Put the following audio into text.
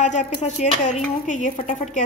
आज आपके साथ शेयर कर रही हूँ कि ये फटाफट कैसे।